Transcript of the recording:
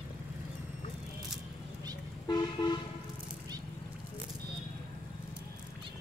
(no speech)